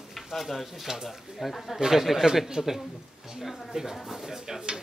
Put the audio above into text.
大的还是小的？来，都可以，都可以，都可以。这个。